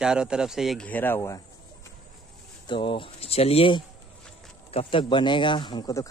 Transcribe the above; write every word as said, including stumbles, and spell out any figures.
चारों तरफ से ये घेरा हुआ है। तो चलिए कब तक बनेगा हमको तो।